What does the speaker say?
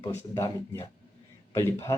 Sa damit niya. Palibhasa.